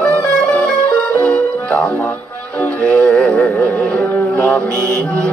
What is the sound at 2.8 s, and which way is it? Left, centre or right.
Music, centre.